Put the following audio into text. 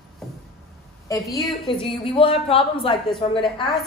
If you, because we will have problems like this where I'm going to ask